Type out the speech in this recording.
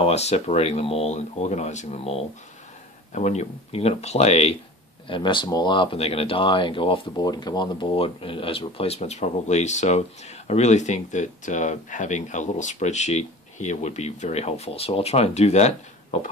Separating them all and organizing them all. And when you're going to play and mess them all up, and they're going to die and go off the board and come on the board as replacements probably. So I really think that having a little spreadsheet here would be very helpful. So I'll try and do that. I'll